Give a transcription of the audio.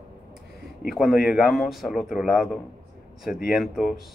Y cuando llegamos al otro lado, sedientos,